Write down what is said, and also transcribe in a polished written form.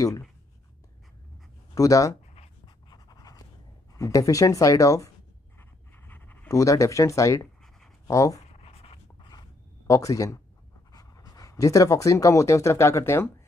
To the deficient side of oxygen. जिस तरफ oxygen कम होते हैं उस तरफ क्या करते हैं हम?